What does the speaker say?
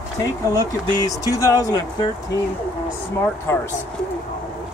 Take a look at these 2013 smart cars.